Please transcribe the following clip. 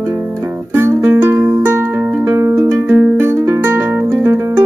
(no speech)